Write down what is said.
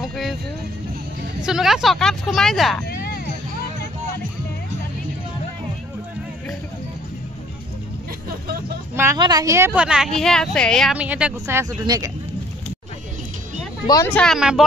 কৰি আছো। চুনুকা চকাত সোমাই যা। মাহঁত আহিয়ে পোৱা নাই, আহিহে আছে। এয়া আমি এতিয়া গুচাই আছো ধুনীয়াকে। বন চা আমাৰ।